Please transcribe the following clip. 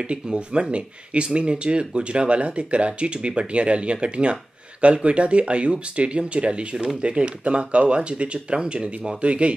Movement ने इस म्हीने च गुजरांवाला ते कराची च बी बड्डियां रैलियां कड्डियां। कल क्वेटा दे अयूब स्टेडियम च रैली शुरू होंदे गै इक धमाका होआ, जेह्दे च त्र'ऊं जनें दी मौत होई गेई।